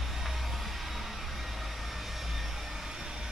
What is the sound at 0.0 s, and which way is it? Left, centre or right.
Music, centre.